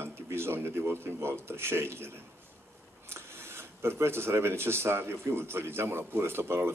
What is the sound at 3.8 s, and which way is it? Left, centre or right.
Speech, right.